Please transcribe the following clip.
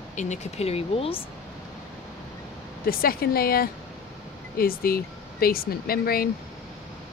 in the capillary walls. The second layer is the basement membrane.